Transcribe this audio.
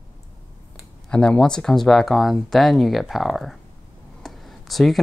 And then once it comes back on, then you get power. So you can